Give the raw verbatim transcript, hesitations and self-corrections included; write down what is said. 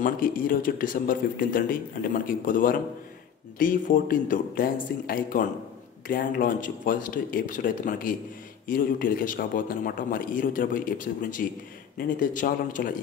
మనకి ఈరోజు December fifteenth అండి, అంటే మనకి బుధవారం Dhee fourteenth dancing icon grand launch first episode అయితే మనకి ఈరోజు టెలికాస్ట్ కాబోతుంది అనమాట. మరి ఈ రోజు జరగబోయే ఎపిసోడ్ గురించి నేనైతే చాలా చాలా.